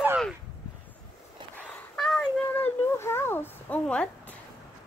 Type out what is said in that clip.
I got a new house. Oh, what?